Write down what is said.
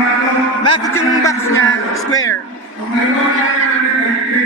Bakit yung box niya square?